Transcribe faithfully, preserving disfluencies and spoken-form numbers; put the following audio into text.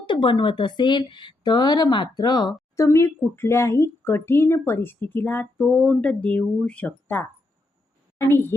बनवत असेल तर मात्र तुम्ही कुठल्याही कठीण परिस्थितीला तोंड देऊ शकता. आणि.